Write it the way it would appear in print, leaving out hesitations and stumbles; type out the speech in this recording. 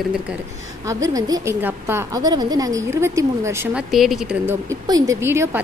இருந்திருக்காரு. அவர் வந்து எங்கள் அப்பா. அவரை வந்து நாங்கள் 23 வருஷமாக தேடிக்கிட்டு இருந்தோம். இப்போ இந்த வீடியோ.